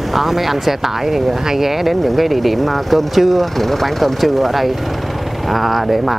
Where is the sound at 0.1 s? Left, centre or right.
Centre.